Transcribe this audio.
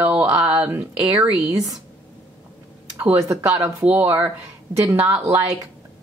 Ares, who is the god of war, did not like